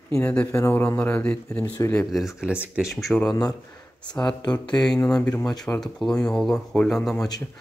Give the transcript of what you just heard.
Yine de fena oranlar elde etmediğini söyleyebiliriz. Klasikleşmiş oranlar. Saat 4'te yayınlanan bir maç vardı. Polonya-Hollanda maçı.